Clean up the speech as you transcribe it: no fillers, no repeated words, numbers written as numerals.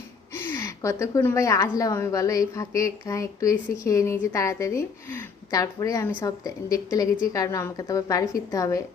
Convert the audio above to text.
কতক্ষণ ভাই আসলাম আমি বলো, এই ফাঁকে একটু এসে খেয়ে নিয়েছি তাড়াতাড়ি। তারপরে আমি সব দেখতে লেগেছি, কারণ আমাকে তো আবার বাড়ি ফিরতে হবে।